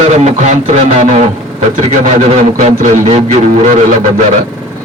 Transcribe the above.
ಮುಖಾಂತರ ನಾನು ಪತ್ರಿಕೆ ಮಾಧ್ಯಮದ ಮುಖಾಂತರ ಇಲ್ಲಿ ನೇಪಗಿರಿ ಊರವರೆಲ್ಲ ಬಂದಾರ.